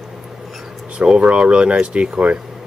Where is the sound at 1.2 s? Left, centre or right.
Right.